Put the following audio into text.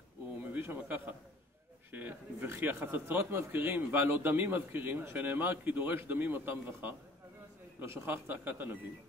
הוא מביא שם ככה, וכי החצוצרות מזכירים והלא דמים מזכירים, שנאמר כי דורש דמים אותם זכר, לא שכח צעקת הנביא.